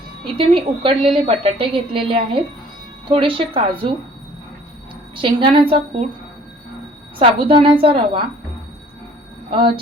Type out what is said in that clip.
इथे मी उकडलेले बटाटे घेतलेले आहेत, थोडेसे काजू, शेंगदाण्याचा कूट, साबुदाण्याचा रवा.